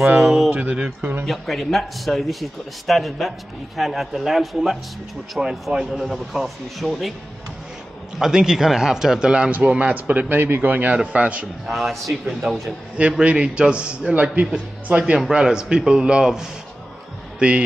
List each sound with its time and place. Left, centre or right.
0.2 s a man's voice: centre
0.5 s a man's voice: right
0.8 s speech: right
1.2 s a man's voice: centre
8.2 s a man's voice: centre
11.6 s a man's voice: centre
15.1 s speech: centre